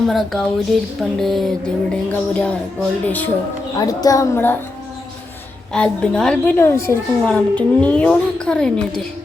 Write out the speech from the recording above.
നമ്മുടെ ഗൗരി ഇരിപ്പുണ്ട്. ഇവിടെയും ഗൗര ഗോൾഡ്. അടുത്ത നമ്മുടെ ആൽബിനോ ശരിക്കും കാണാൻ പറ്റും. നിയോണൊക്കെ അറിയണത്.